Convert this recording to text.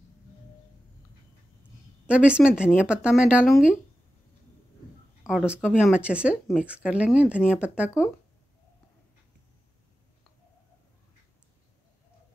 तब इसमें धनिया पत्ता मैं डालूँगी और उसको भी हम अच्छे से मिक्स कर लेंगे धनिया पत्ता को।